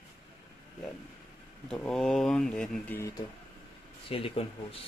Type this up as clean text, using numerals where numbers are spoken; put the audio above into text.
Yan. Doon, then dito. Silicone hose.